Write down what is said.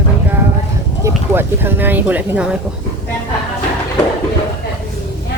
เพิ่นก็เก็บกวาดอยู่ทางในพู้นแหละพี่น้องเอ้ยพู้น